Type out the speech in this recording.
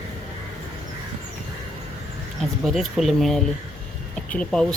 आज बरेच फुलं मिळाले. ॲक्च्युली पाऊस.